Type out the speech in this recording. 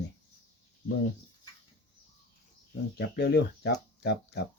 เบิ่ง เบิ่ง จับเร็วๆ จับ จับ จับ